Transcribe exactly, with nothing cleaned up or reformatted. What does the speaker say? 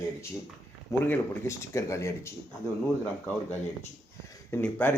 ஆயிடுச்சு. முருங்கையில் பொடிக்கு ஸ்டிக்கர் காலி ஆயிடுச்சு. அது நூறு கிராம் கவர் காலி ஆயிடுச்சு. இன்றைக்கி பாரிஸ்.